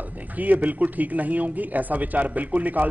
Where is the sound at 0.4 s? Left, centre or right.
Right.